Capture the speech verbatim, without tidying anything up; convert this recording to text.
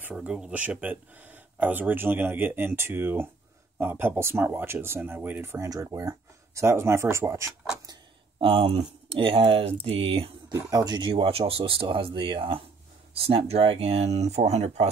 For Google to ship it. I was originally gonna get into uh, Pebble smartwatches, and I waited for Android Wear. So that was my first watch. Um, it had the, the L G G watch also still has the uh, Snapdragon four hundred processor.